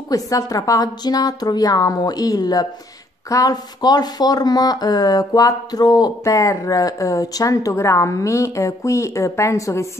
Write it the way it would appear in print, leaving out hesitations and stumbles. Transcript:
Su quest'altra pagina troviamo il Colform 4 per 100 grammi, qui penso che sia